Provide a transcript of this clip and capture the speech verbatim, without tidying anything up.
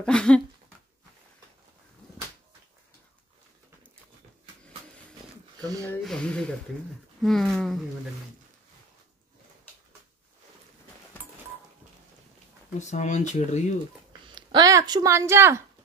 कमी आ जाएगी तो हम ही सही करते हैं। हम्म। वो सामान छेड़ रही हो। ओए अक्षु मान जा।